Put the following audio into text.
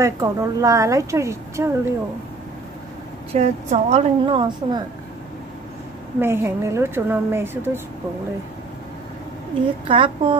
Cổ đô la lấy chơi chơi liều chơi gió lên nó xem nè mẹ hẹn này lúc chỗ nó mẹ sẽ tôi bổเลยอีcá bò.